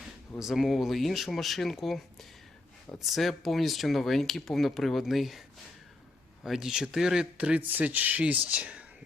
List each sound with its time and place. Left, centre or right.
0.3 s speech: centre
3.1 s speech: centre
6.4 s speech: centre
7.3 s speech: right